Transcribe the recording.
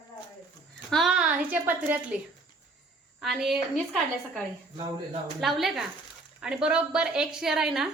हा, हिच्या पत्र्यातली आणि मीच काढले सकाळी. लावले लावले. लावले का? आणि बरोबर एक शेर आहे ना.